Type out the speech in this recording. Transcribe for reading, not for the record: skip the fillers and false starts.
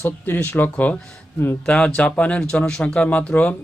36 লক্ষ, তা জাপানের জনসংখ্যার মাত্র।